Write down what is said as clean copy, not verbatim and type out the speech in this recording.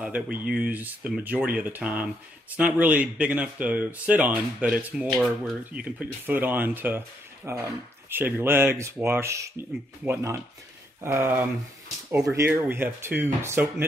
That we use the majority of the time. It's not really big enough to sit on, but it's more where you can put your foot on to shave your legs, wash, whatnot. Over here we have two soap.